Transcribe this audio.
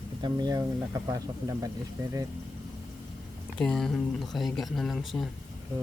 Kita mo yung nakapasok na bad spirit. Kaya nakahiga na lang siya.